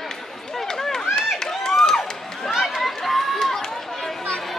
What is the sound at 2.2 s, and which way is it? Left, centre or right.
Run, centre.